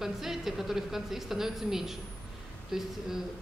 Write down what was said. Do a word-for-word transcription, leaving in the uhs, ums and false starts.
Конце, те, которые в конце, их становится меньше. То есть э,